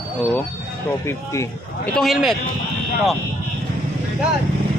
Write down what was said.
Oo, 250. Itong helmet. Oh.